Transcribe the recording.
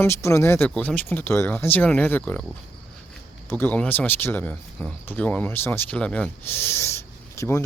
30분은 해야 될 거고 30분도 더 해야 되고 1시간은 해야 될 거라고. 부교감을 활성화시키려면 기본.